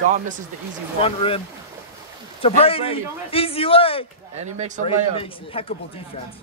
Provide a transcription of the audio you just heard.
Dom misses the easy one. Front rim. To Brady. Easy lay. And he makes a layup. Makes impeccable defense.